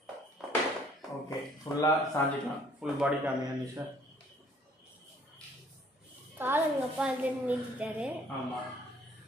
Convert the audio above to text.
Okay, ஃபுல்லாக சாஞ்சிக்கலாம். Full body காமியா Nisha. கால் எங்கள் அப்பா வந்து நீட்டிட்டாரு. ஆமாம்.